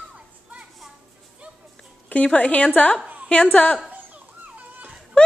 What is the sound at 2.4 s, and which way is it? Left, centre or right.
A woman's voice, left.